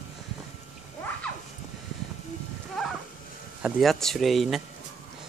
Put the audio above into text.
Hadi yat şuraya yine.